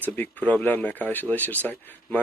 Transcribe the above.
Bir problemle karşılaşırsak.